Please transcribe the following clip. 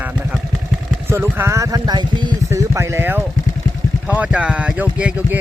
ามนะครับ ส่วนลูกค้าท่านใดที่ซื้อไปแล้ว ท่อจะโยกเยกโยกเย